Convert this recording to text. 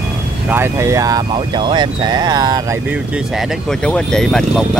Rồi thì mỗi chỗ em sẽ review chia sẻ đến cô chú anh chị mình một.